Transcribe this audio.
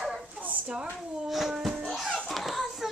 Star Wars.